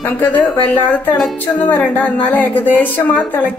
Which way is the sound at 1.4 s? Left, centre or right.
Left.